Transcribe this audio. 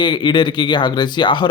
ಈಡೇರಿಕೆಗೆ ಆಗ್ರಹಿಸಿ.